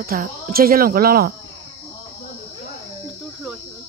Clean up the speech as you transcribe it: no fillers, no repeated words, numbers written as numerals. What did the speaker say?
Thà chơi cho lòng có lo lo.